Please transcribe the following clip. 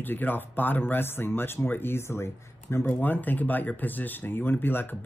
To get off bottom wrestling much more easily. Number one, think about your positioning. You want to be like a